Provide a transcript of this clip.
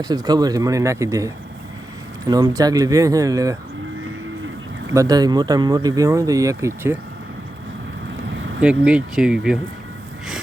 ખબર છે મને નાખી દે. અને આમ ચાકલી ભેં છે એટલે બધાથી મોટામાં મોટી ભેં હોય તો એ એક જ છે, એક બે જ છે એવી ભેં.